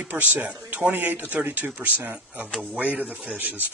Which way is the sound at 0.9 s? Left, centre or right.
Right.